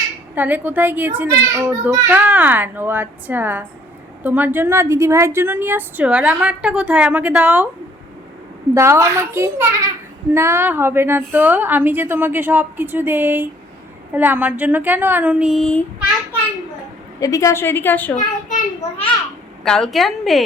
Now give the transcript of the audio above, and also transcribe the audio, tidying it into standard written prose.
তাহলে কোথায় গিয়েছিলে? ও দোকান। ও আচ্ছা, তোমার জন্য আর দিদি ভাইয়ের জন্য নিয়ে আসছো। আর আমারটা কোথায়? আমাকে দাও, দাও আমাকে। না হবে না তো, আমি যে তোমাকে সব কিছু দেই, তাহলে আমার জন্য কেন আনোনি? এদিকে আসো, এদিকে আসো। কালকে আনবে?